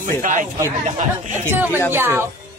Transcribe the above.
สืบ ชื่อมันยาว